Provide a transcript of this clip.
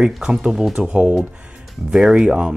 Very comfortable to hold, very